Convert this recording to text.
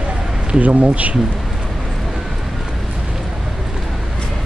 Ils ont menti.